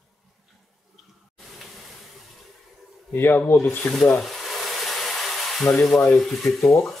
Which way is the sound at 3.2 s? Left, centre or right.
Left.